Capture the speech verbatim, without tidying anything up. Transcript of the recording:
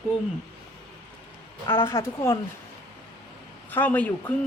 กุ้ม เอาละค่ะทุกคน เข้ามาอยู่ครึ่ง